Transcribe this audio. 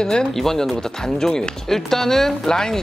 이번 연도부터 단종이 됐죠. 일단은 라인이